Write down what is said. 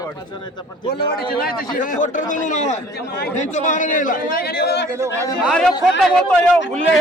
कोटर म्हणून आला यांचं बाहेर यायला. अरे खोटं बोलतोय ह्यो, भुल्ले.